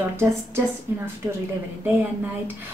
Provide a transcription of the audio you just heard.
Just enough to read every day and night.